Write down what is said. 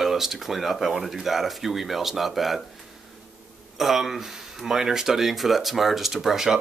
List to clean up. I want to do that. A few emails, not bad. Minor studying for that tomorrow just to brush up.